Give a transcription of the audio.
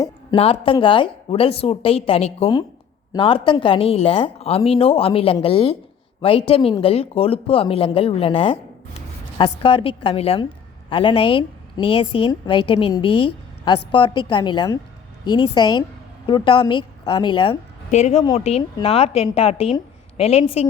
நார்த்தங்காய் உடல் சூட்டை தணிக்கும். நார்த்தங்கனியில் அமினோ அமிலங்கள், வைட்டமின்கள், கொழுப்பு அமிலங்கள் உள்ளன. அஸ்கார்பிக் அமிலம், alanine, niacin, vitamin B, aspartic அமிலம், இனிசைன், குளுட்டாமிக் அமிலம், பெர்கமோட்டின், நார்டென்டாட்டின், வெலன்சிங்.